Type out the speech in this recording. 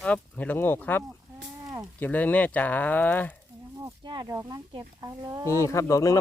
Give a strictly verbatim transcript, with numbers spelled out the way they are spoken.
ครับเห็ดละโงกครับ ค่ะ เก็บเลยแม่จ๋า เห็ดละโงกจ้าดอกนั้นเก็บเอาเลย นี่ครับดอกหนึง.